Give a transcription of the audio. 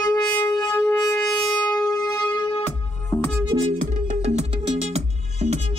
(no speech)